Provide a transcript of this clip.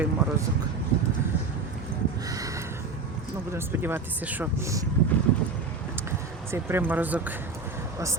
Приморозок. Ну, будемо сподіватися, що цей приморозок.